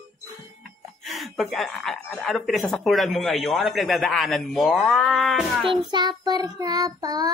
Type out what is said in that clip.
Ano pinagsasapuran mo ngayon? Ano pinagdadaanan mo? Tin supper nga po.